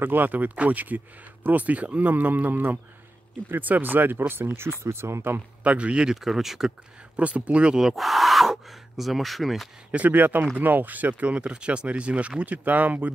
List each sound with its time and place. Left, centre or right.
0.0 s speech: right
5.6 s speech: right
6.2 s speech: centre
7.2 s speech: right
7.8 s speech: centre
9.8 s speech: right